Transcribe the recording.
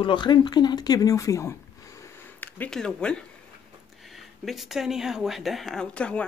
الآخرين بقينا عاد كيبنيو فيهم. البيت الأول، البيت الثاني ها هو وحده عاود حتى هو.